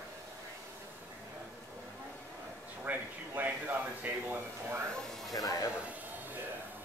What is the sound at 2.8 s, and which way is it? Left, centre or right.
Speech, right.